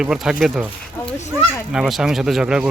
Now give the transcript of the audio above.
পর থাকবে তো? অবশ্যই থাকবে। না আবার স্বামীর সাথে ঝগড়া।